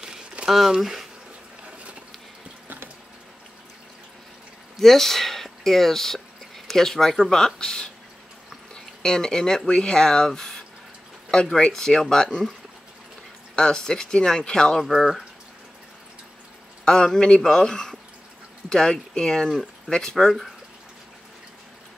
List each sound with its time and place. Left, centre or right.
0.7 s speech: centre
4.7 s speech: centre
13.6 s speech: centre
15.0 s speech: centre
16.8 s speech: centre